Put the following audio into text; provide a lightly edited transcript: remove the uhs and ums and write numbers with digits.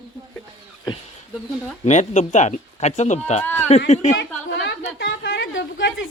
దుబ్బుకుంటావా? నేనైతే దుబ్బుతా, ఖచ్చితంగా దుబ్బుతా. దుబ్బుకోవచ్చు.